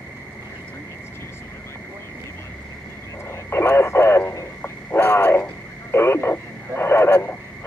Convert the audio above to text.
T minus 10, 9, 8, 7.